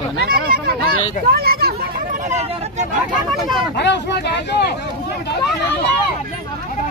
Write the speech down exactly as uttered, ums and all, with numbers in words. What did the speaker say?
अरे उसमें डाल दो, उसमें डाल दो।